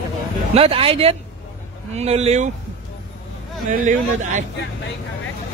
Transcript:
នៅតែឯងទៀតនៅលាវនៅលាវនៅតែឯង។